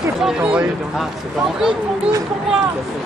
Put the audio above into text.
Sandrine, Sandrine, pour nous, pour moi.